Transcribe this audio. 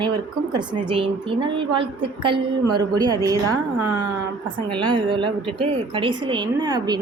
அனைவருக்கும் கிருஷ்ண ஜெயந்தி நல்வாழ்த்துக்கள். மறுபடியும் அதே தான், பசங்கள்லாம் இதெல்லாம் விட்டுட்டு கடைசியில் என்ன அப்படின்னா.